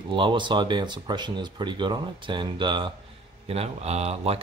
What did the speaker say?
Lower sideband suppression is pretty good on it, and you know, like